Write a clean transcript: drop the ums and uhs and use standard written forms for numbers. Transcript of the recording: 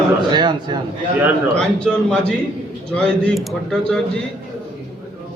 Shreyan, Shreyan. Kanchan Majhi, Joydeep Bhattacharya.